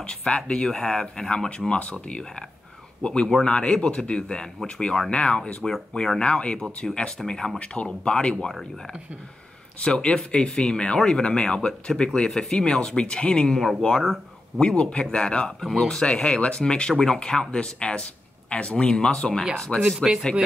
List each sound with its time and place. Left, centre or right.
0.0 s speech: left
5.6 s speech: centre
7.5 s speech: left
9.8 s speech: centre
13.6 s speech: centre
14.8 s speech: centre
19.8 s speech: centre